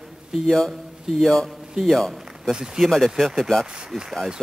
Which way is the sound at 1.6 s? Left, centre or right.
Centre.